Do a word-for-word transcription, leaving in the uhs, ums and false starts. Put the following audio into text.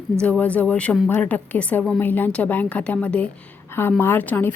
जवळजवळ शंभर टक्के सर्व महिलांच्या बँक खात्यामध्ये हा मार्च आणि.